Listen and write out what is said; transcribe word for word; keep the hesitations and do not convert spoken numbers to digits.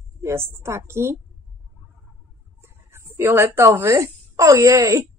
Jest taki fioletowy. Ojej!